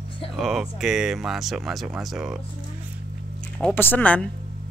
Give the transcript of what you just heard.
Oke, masuk, masuk, masuk. Oh, pesenan.